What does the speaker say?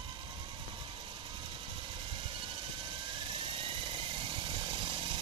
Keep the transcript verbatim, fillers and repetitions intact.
(no speech)